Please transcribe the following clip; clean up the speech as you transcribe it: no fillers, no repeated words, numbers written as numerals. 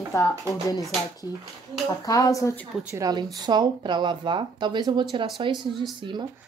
Tentar organizar aqui a casa, tipo, tirar lençol pra lavar. Talvez eu vou tirar só esses de cima.